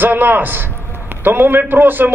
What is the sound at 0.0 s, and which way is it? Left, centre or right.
A man's voice, right.